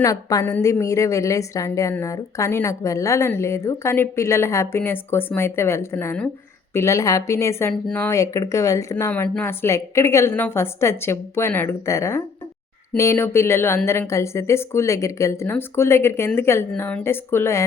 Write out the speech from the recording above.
నాకు పనుంది, మీరే వెళ్ళేసి రండి అన్నారు. కానీ నాకు వెళ్ళాలని లేదు. కానీ పిల్లల హ్యాపీనెస్ కోసం అయితే వెళ్తున్నాను. పిల్లల హ్యాపీనెస్ అంటున్నావు, ఎక్కడికో వెళ్తున్నాం అంటున్నావు, అసలు ఎక్కడికి వెళ్తున్నావు ఫస్ట్ అది చెప్పు అని అడుగుతారా? నేను పిల్లలు అందరం కలిసి అయితే స్కూల్ దగ్గరికి వెళ్తున్నాం. స్కూల్ దగ్గరికి ఎందుకు వెళ్తున్నాం అంటే స్కూల్లో